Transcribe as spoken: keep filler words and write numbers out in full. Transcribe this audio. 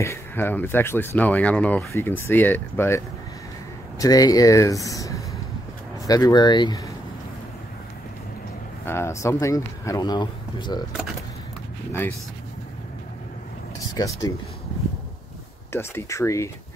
Um, it's actually snowing. I don't know if you can see it, but today is February uh, something. I don't know. There's a nice, disgusting, dusty tree.